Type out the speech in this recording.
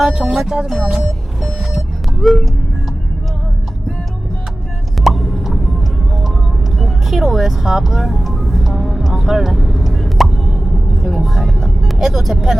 아, 정말 짜증나네. 5km에 4불. 아, 안 갈래. 여긴 가야겠다. 에도 재팬.